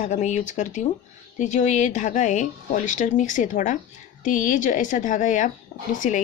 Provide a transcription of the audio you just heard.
धागा मैं यूज़ करती हूँ। तो जो ये धागा है पॉलिस्टर मिक्स है थोड़ा, तो ये जो ऐसा धागा है आप अपनी सिलाई।